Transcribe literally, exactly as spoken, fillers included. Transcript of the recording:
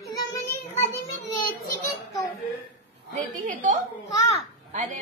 म्हणजे कधी मी रेती घेतो. रेती घेतो? हा. अरे.